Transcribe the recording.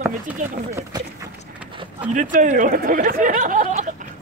めっちゃちゃうと入れちゃうよ、富樫。